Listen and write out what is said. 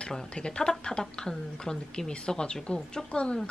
들어요. 되게 타닥타닥한 그런 느낌이 있어가지고 조금.